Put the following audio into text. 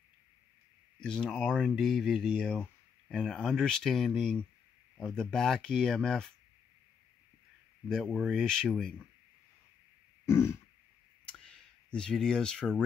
Is an R&D video and an understanding of the back EMF that we're issuing. This video is for